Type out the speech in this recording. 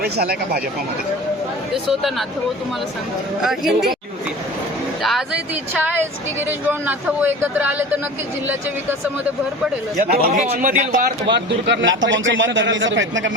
प्रवेश झालाय का भाजपामध्ये? ते स्वतः नाथाभाऊ तुम्हाला सांगते. हिंदी. तर आजही ती इच्छा आहेच की गिरीश भाऊ, नाथाभाऊ एकत्र आले तर नक्कीच जिल्ह्याच्या विकासामध्ये भर पडेल. या दोघांमधील वाद दूर करण्याचा नाथाभाऊंचं मन धरण्याचा प्रयत्न करणार.